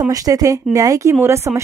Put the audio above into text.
समझते थे, न्याय की मूरत समझते।